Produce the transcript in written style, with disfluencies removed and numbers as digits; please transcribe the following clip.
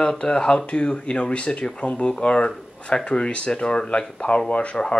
About how to reset your Chromebook or factory reset or like a PowerWash or hard